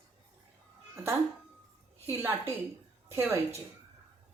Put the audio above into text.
आता ही लाटी ठेवायची.